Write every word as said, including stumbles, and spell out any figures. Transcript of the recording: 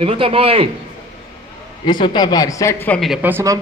Levanta a mão aí. Esse é o Tavares, certo, família? Passa o nome.